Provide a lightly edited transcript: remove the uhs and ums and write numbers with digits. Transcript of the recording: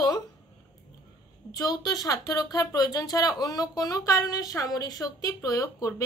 যৌথ স্বার্থ রক্ষার প্রয়োজন ছাড়া অন্য কোনো কারণে সামরিক শক্তি প্রয়োগ করবে।